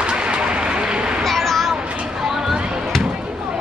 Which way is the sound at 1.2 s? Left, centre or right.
Centre.